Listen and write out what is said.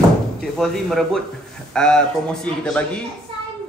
Cik Fauzi merebut promosi yang kita bagi.